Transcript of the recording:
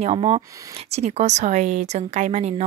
Omo chini kosoi chwng kaimani nok.